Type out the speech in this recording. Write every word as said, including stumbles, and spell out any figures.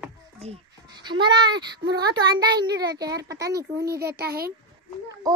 जी। हमारा मुर्गा तो अंडा ही नहीं देता यार, पता नहीं क्यों नहीं देता है।